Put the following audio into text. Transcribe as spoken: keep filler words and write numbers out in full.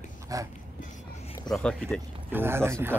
He. Bırakak gidek. Yoğurtasın.